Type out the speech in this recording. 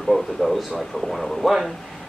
Both of those, so I put 1 over 1.